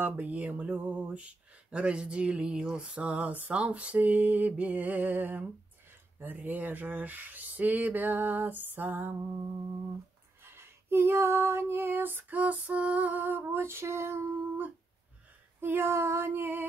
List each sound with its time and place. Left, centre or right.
0.0 s speech: right
10.4 s female singing: right
15.6 s female singing: right